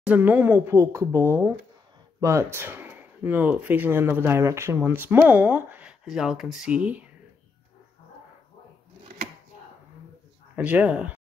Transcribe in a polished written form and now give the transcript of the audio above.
The normal Pokeball, but you know, facing another direction once more, as y'all can see. And yeah.